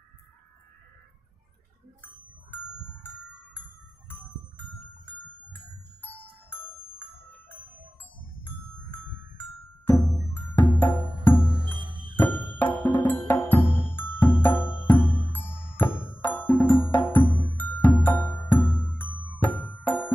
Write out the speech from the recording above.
(no speech)